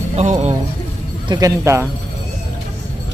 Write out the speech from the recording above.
Oo. Kaganda.